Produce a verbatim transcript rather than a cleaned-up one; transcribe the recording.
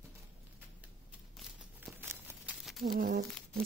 Uh,